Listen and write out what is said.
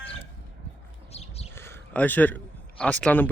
Arkadaşlar aslanı.